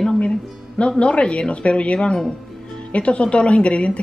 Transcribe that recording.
Miren, no rellenos, pero llevan, estos son todos los ingredientes.